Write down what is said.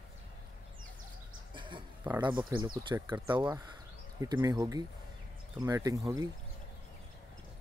पाड़ा बफेलो को चेक करता हुआ, हिट में होगी तो मैटिंग होगी।